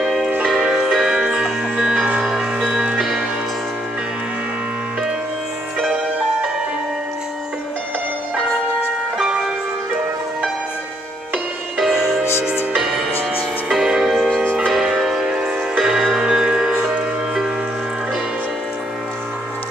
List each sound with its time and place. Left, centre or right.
0.0 s music: centre
9.2 s music: centre
11.8 s music: centre
14.3 s church bell: centre
15.0 s music: centre